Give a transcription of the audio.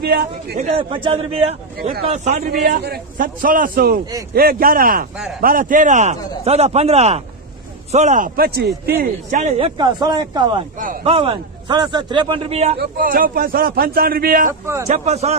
रुपया, 1050 रुपया, 5160 रुपया, 1600, 1 11 12 13 14 15 16 25 30 40 51 16 51 52 1653 रुपया, 54 1655 रुपया, 56 16.